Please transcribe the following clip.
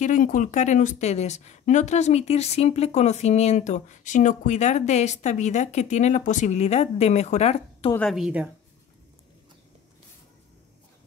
Quiero inculcar en ustedes, no transmitir simple conocimiento, sino cuidar de esta vida que tiene la posibilidad de mejorar toda vida.